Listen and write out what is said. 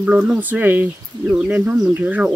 Nplua nuj xwb, yus niaj hnub mus nrhiav zog.